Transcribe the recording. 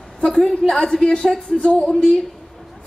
Verkünden. Also wir schätzen so um die